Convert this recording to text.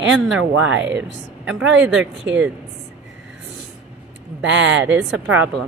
And their wives. And probably their kids. Bad. It's a problem.